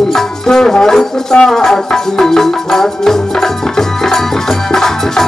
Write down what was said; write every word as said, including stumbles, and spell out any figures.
व्यवहारिकता अच्छी खासी।